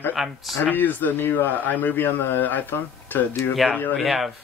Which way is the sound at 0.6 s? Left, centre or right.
Left.